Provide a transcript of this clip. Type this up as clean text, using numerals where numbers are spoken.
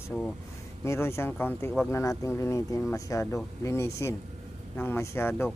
So meron siyang kaunti, wag na nating linisin masyado, linisin ng masyado.